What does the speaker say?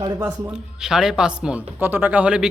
5.5 মন। 5.5 মন। কত টাকা হলে?